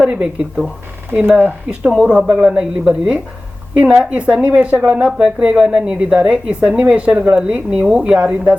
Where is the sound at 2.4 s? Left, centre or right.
Centre.